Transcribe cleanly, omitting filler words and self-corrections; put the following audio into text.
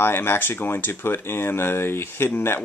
I am actually going to put in a hidden network.